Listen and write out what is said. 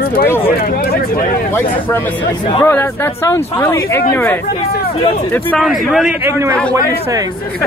White supremacists. Bro, that sounds really ignorant. It sounds really ignorant what you're saying.